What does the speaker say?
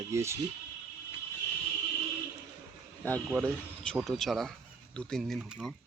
লাগিয়েছি, একবারে ছোট চারা, 2-3 দিন হলো।